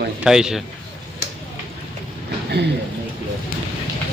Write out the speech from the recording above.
થાય છે.